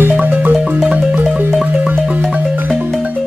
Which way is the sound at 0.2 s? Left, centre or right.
Right.